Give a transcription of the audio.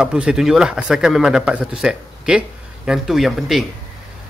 Tak perlu saya tunjuk lah, asalkan memang dapat satu set. Okey, yang tu yang penting.